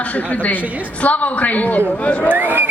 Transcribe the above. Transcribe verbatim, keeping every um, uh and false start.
Наших людей. Слава Україні!